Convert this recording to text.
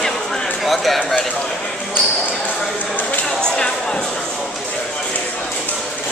Okay, I'm ready. Where's all the stopwatches?